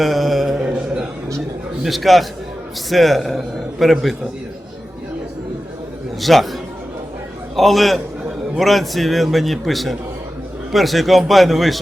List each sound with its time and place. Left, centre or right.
0.0 s mantra: centre
0.6 s mantra: right
1.8 s a man's voice: centre
6.1 s a man's voice: centre